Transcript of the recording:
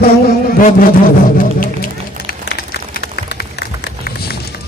हूँ। बहुत बहुत धन्यवाद।